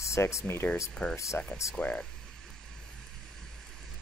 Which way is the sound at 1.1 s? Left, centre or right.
Left.